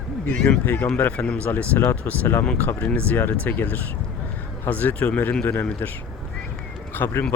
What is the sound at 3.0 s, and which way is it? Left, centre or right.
Speech, left.